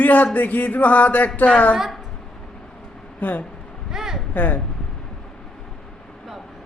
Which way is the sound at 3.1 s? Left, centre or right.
Left.